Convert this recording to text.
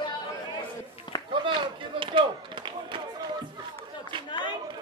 Come on, kid, let's go.